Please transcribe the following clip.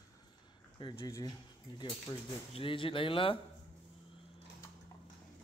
Here, Gigi, you get first dip. Gigi, Layla.